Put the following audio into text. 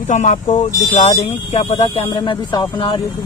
तो हम आपको दिखला देंगे, क्या पता कैमरे में भी साफ ना आ रही हो।